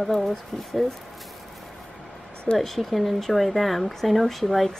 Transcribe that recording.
Those pieces so that she can enjoy them, because I know she likes